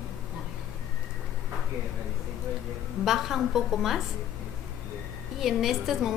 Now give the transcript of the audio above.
Baja un poco más y en estos momentos.